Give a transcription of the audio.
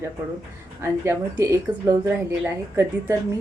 माझ्याकडून आणि त्यामुळे ते एकच ब्लाऊज राहिलेलं आहे. कधी तर मी.